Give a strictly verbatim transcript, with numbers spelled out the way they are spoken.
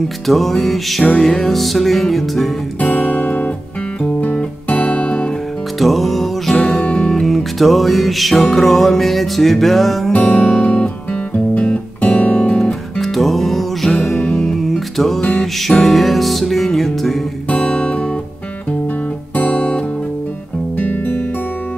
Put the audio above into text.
Кто еще, если не ты? Кто же, кто еще, кроме тебя? Кто же, кто еще, если не ты?